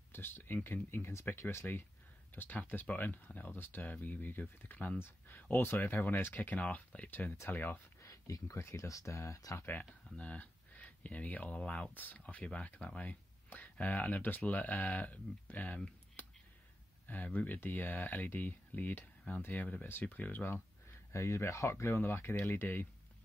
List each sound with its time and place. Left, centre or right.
0.1 s speech: left
4.9 s speech: left
8.0 s a sound: left
8.6 s speech: left
10.0 s speech: left
17.1 s speech: left
21.1 s speech: left